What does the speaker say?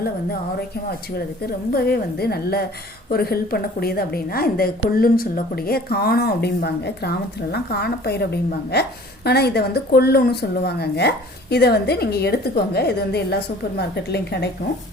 வந்து ஆரோக்கியமாக வச்சுக்கிறதுக்கு ரொம்பவே வந்து நல்ல ஒரு ஹெல்ப் பண்ணக்கூடியது அப்படின்னா இந்த கொள்ளுன்னு சொல்லக்கூடிய காணம் அப்படிம்பாங்க. கிராமத்துலலாம் காணப்பயிர் அப்படிம்பாங்க. ஆனால் இதை வந்து கொள்ளுன்னு சொல்லுவாங்கங்க. இதை வந்து நீங்கள் எடுத்துக்கோங்க. இது வந்து எல்லா சூப்பர் மார்க்கெட்லேயும் கிடைக்கும்.